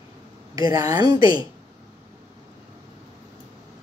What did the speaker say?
Grande.